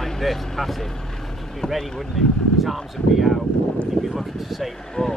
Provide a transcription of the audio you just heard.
Like this, passive. He'd be ready, wouldn't he? His arms would be out, he'd be looking to save the ball.